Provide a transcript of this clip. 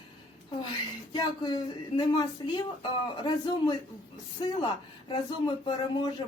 Ой, дякую, нема слів. Разом ми сила, разом ми переможемо.